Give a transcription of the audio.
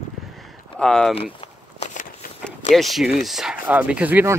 issues because we don't